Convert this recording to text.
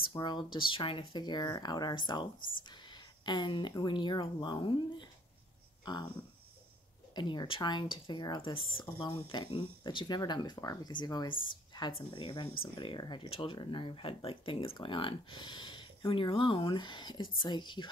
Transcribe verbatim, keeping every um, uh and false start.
World just trying to figure out ourselves. And when you're alone, um, and you're trying to figure out this alone thing that you've never done before because you've always had somebody or been with somebody or had your children or you've had like things going on. And when you're alone, it's like you